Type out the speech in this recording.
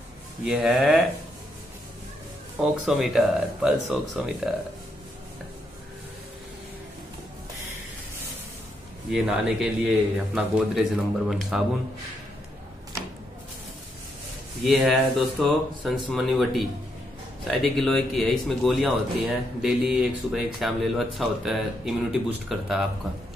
ये है oximeter, pulse oximeter. ये नहाने के लिए अपना गोदरेज नंबर 1 साबुन। ये है दोस्तों संशमनी वटी, शायद ये गिलोय की है, इसमें गोलियां होती हैं, डेली एक सुबह एक शाम ले लो, अच्छा होता है, इम्यूनिटी बूस्ट करता है आपका।